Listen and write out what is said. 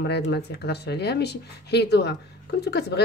مريض ما تيقدرش عليها ماشي حيدوها. كنتو كتبغيو.